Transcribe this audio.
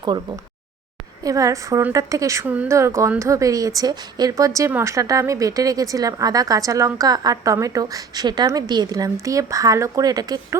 করব। এবার ফোড়নটার থেকে সুন্দর গন্ধ বেরিয়েছে। এরপর যে মশলাটা আমি বেটে রেখেছিলাম, আদা, কাঁচা লঙ্কা আর টমেটো, সেটা আমি দিয়ে দিলাম। দিয়ে ভালো করে এটাকে একটু